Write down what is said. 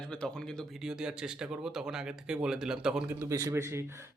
আসবে তখন কিন্তু ভিডিও দেওয়ার চেষ্টা করব, তখন আগে থেকেই বলে দিলাম, তখন কিন্তু বেশি বেশি।